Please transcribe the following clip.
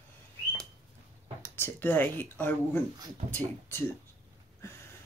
Today I wanted to